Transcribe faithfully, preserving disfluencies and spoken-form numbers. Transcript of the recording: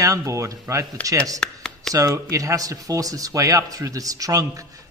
Soundboard, right, the chest. So it has to force its way up through this trunk.